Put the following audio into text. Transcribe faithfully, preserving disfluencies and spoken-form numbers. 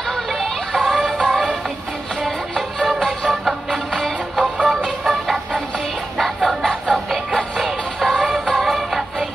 拜拜，甜甜圈，珍珠奶茶方便面，火锅米饭大盘鸡，拿走拿走别客气。拜拜，咖啡。